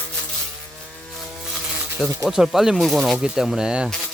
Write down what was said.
그래서 꽃을 빨리 물고 나오기 때문에.